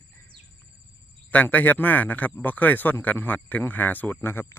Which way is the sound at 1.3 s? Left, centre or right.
Left.